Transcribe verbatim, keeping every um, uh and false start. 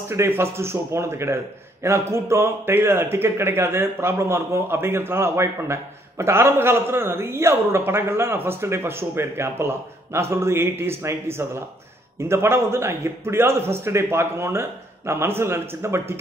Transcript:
Day first show போனது கிடையாது. ஏன்னா கூட்டம், டெய்ல டிக்கெட் கிடைக்காது, ப்ராப்ளமாக இருக்கும் அப்படிங்கிறதுனால அவாய்ட் பண்ணேன். பட் ஆரம்ப காலத்தில் நிறைய அவரோட படங்கள்லாம் நான் first day first show போயிருக்கேன். அப்போல்லாம் நான் சொல்கிறது எயிட்டிஸ் நைன்டிஸ் அதெல்லாம். இந்த படம் வந்து நான் எப்படியாவது ஃபஸ்ட் டே பார்க்கணுன்னு நான் மனசில் நினச்சிருந்தேன். பட்.